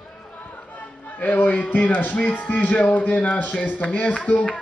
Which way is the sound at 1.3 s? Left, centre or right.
Left.